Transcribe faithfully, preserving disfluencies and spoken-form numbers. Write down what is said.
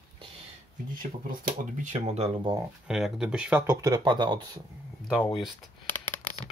Widzicie po prostu odbicie modelu, bo jak gdyby światło, które pada od dołu, jest.